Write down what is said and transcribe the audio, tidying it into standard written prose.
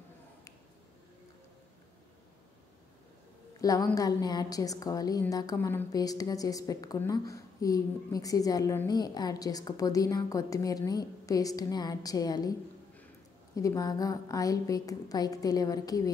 లవంగాలని add చేసుకోవాలి. ఇందాక మనం పేస్ట్గా చేసి పెట్టుకున్న ఈ మిక్సీ జార్లోని యాడ్ చేసుకో. పుదీనా కొత్తిమీరని పేస్ట్ని యాడ్ చేయాలి. ఇది బాగా ఆయిల్ పైకి తేలే వరకు.